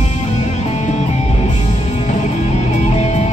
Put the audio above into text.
(no speech)